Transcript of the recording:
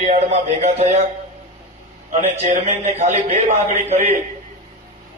યાર્ડમાં ભેગા થયા અને ચેરમેનને ખાલી બે માંગણી કરી.